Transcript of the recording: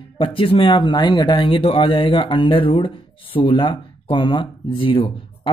25 में आप 9 घटाएंगे तो आ जाएगा अंडर रूट 16, 0।